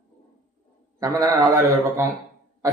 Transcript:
சம்பந்தன ராதாரி ஒரு பக்கம்.